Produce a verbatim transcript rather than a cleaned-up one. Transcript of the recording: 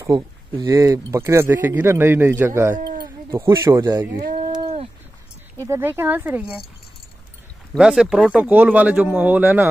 को ये बकरियां देखेगी ना, नई नई जगह है तो खुश हो जाएगी। इधर देखे, हंस रही है। वैसे प्रोटोकॉल वाले जो माहौल है ना।